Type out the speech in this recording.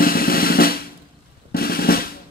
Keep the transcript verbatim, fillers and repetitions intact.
(no speech)